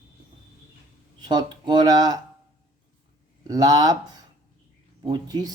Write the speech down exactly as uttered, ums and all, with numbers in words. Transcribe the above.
শতকরা লাভ পঁচিশ।